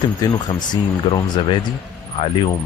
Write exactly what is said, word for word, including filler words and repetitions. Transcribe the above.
مئتين وخمسين جرام زبادي عليهم.